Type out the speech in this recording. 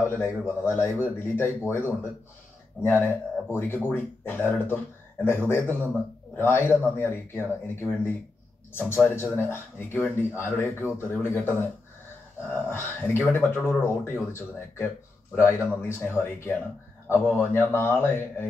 ലൈവിൽ വന്നത്. ആ ലൈവ് ഡിലീറ്റായി പോയതുകൊണ്ട് ഞാൻ അപ്പോൾ ഒരിക്കൽ കൂടി എല്ലാവരുടെ എന്റെ ഹൃദയത്തിൽ നിന്ന് ഒരായിരം നന്ദി അറിയിക്കുകയാണ്. എനിക്ക് വേണ്ടി സംസാരിച്ചതിന്, എനിക്ക് വേണ്ടി ആരുടെയൊക്കെയോ തെറിവിളി കേട്ടതിന്, എനിക്ക് വേണ്ടി മറ്റുള്ളവരോട് വോട്ട് ചോദിച്ചതിനൊക്കെ ഒരായിരം നന്ദി സ്നേഹം അറിയിക്കുകയാണ്. അപ്പോൾ ഞാൻ നാളെ